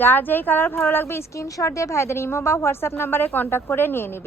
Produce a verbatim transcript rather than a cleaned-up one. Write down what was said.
যার যেই কালার ভালো লাগবে স্ক্রিনশট দিয়ে ভাইদের ইমো বা হোয়াটসঅ্যাপ নাম্বারে কন্ট্যাক্ট করে নিয়ে নেবে।